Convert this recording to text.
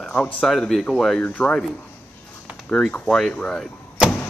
Outside of the vehicle while you're driving. Very quiet ride.